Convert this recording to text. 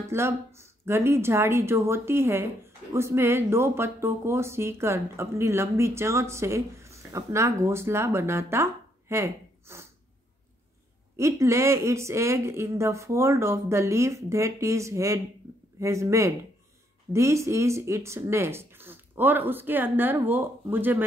मतलब घनी झाड़ी जो होती है उसमें दो पत्तों को सीकर अपनी लंबी चोंच से अपना घोंसला बनाता है। It lay its egg in the fold of the leaf that is has made. This is its nest. और उसके अंदर वो मुझे।